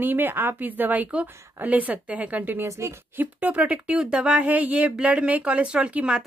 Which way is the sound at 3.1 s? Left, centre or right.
Right.